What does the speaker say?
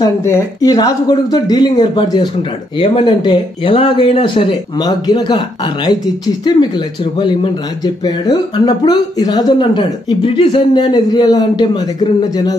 అంటే ఈ రాజు కొడుకుతో డీలింగ్ ఏర్పాటు చేసుకుంటాడు. ఏమని అంటే ఎలాగైనా సరే మా గినక ఆ రాయి తెచ్చిస్తే మీకు 1,00,000 రూపాయలు ఇమ్మని రాజు చెప్పాడు అన్నప్పుడు ఈ రాజన్న అంటాడు, ఈ బ్రిటిష్ సైన్యాన్ని ఎదిరేయాలా అంటే మా దగ్గర ఉన్న జనాలు.